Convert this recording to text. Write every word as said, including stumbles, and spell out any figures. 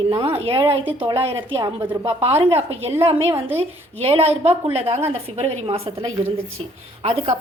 ஏழாயிரத்தி தொள்ளாயிரத்தி ஐம்பது ரூபாய். பாருங்கள், அப்போ எல்லாமே வந்து ஏழாயிரம் ரூபாய்க்குள்ளே தாங்க அந்த பிப்ரவரி மாதத்தில் இருந்துச்சு. அதுக்கப்புறம்.